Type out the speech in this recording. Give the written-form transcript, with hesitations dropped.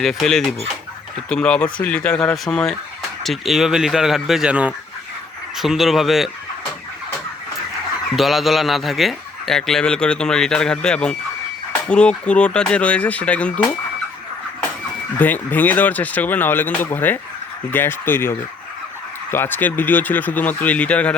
ফেলে দিব। তো তোমরা অবশ্যই লিটার ঘাটার সময় ঠিক এইভাবে লিটার ঘাটবে যেন সুন্দরভাবে দলা দলা না থাকে, এক লেভেল করে তোমরা লিটার ঘাটবে এবং পুরো কুড়োটা যে রয়েছে সেটা কিন্তু ভেঙে দেওয়ার চেষ্টা করবে, নাহলে কিন্তু ঘরে গ্যাস তৈরি হবে। তো আজকের ভিডিও ছিল শুধুমাত্র এই লিটার ঘাটা।